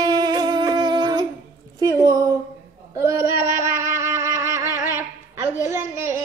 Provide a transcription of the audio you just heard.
Firo.